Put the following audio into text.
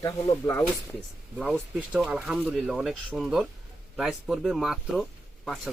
এটা হলো blouse piece. Blouse পিসটাও আলহামদুলিল্লাহ অনেক সুন্দর। প্রাইস পড়বে মাত্র 5000।